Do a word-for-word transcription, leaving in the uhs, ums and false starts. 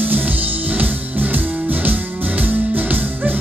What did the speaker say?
(no speech)